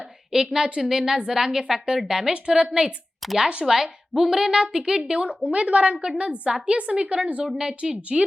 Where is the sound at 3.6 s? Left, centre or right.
Centre.